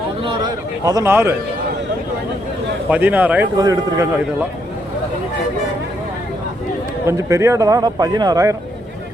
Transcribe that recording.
16, 16,000த்துக்கு வந்து எடுத்திருக்காங்க. இதெல்லாம் கொஞ்சம் பெரிய இடம் தான், ஆனால் 16,000.